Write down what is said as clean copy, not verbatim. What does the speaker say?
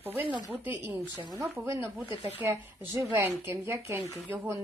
Повинно бути інше. Воно повинно бути таке живеньке, м'якеньке, його.